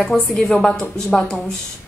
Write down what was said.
Consegui ver os batons.